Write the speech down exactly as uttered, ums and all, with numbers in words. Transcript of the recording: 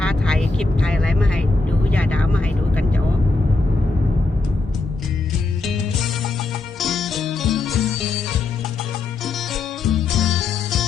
ถ่ายคลิปถ่ายอะไรมาให้ดูยาดาวมาให้ดูกันจ้อ